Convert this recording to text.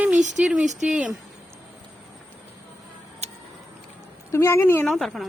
মিষ্টির মিষ্টি। তুমি আগে নিয়ে নাও, তারপর।